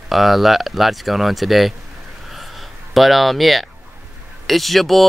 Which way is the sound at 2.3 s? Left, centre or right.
Centre.